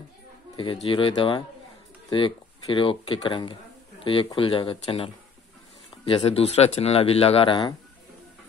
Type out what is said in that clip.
ठीक है, 0 ही दबाएं तो ये फिर ओके करेंगे तो ये खुल जाएगा चैनल। जैसे दूसरा चैनल अभी लगा रहे हैं।